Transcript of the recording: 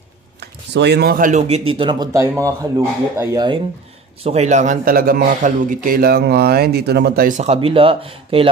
So ayun mga kalugit, dito na po tayo mga kalugit, ayan. So kailangan talaga mga kalugit, kailangan dito naman tayo sa kabila. Kailangan.